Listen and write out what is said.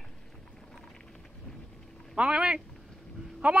Mang Meme. Come.